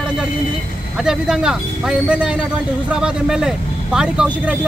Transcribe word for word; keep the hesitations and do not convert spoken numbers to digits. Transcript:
జరిగింది. అదేవిధంగా మా ఎమ్మెల్యే అయినటువంటి హుజురాబాద్ ఎమ్మెల్యే పాడి కౌశిక్ రెడ్డి.